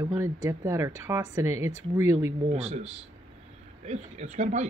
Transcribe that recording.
I want to dip that or toss it in. It's really warm. It's got a bite.